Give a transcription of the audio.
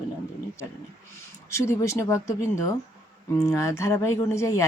নন্দিনীর চরণে। সুধী বৈষ্ণব ভক্তবৃন্দ, ধারাবাহিক অনুযায়ী।